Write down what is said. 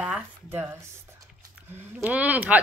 Bath dust. Hot.